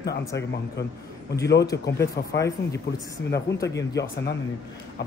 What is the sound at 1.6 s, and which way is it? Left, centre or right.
Speech, centre.